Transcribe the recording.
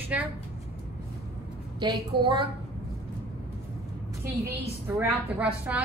Decor, TVs throughout the restaurant.